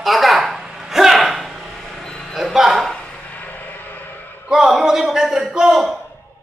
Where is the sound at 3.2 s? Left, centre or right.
Left.